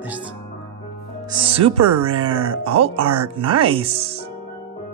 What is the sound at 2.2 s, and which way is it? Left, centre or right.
Speech, centre.